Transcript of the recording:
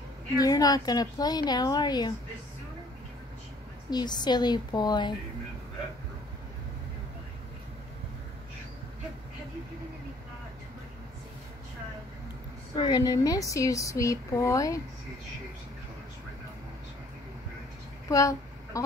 You're not gonna play now, are you? You silly boy. Amen to that, girl. Have you given any thought to what you would say to a child who We're gonna miss you, sweet boy. See shapes and colors right now, Mom, so I think it would really just be Well,